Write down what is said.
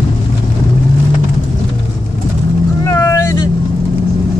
Nein!